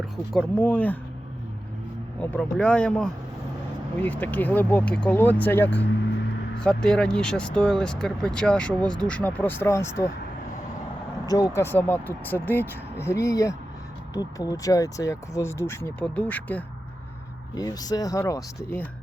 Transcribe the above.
Кормові обробляємо. У їх такі глибокі колодця, як хати раніше стоїли з кирпича, що воздушне пространство. Бджолка сама тут сидить, гріє. Тут виходить як воздушні подушки. І все гаразд. І